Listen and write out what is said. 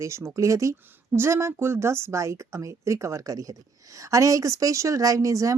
મોકલી હતી, જેમાં કુલ 10 બાઇક અમે રિકવર કરી હતી અને એક સ્પેશિયલ ડ્રાઈવની જેમ.